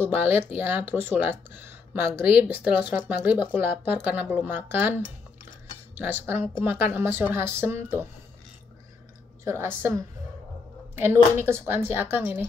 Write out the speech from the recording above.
Balet ya, terus sholat maghrib. Setelah sholat maghrib aku lapar karena belum makan. Nah sekarang aku makan sama sayur asem tuh, sayur asem endul ini kesukaan si Akang ini.